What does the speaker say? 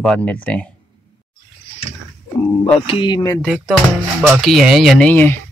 बाद मिलते हैं। बाकी मैं देखता हूँ बाकी हैं या नहीं है।